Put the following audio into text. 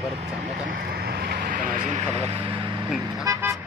برد عامة، كانوا عايزين طلبات من تحت.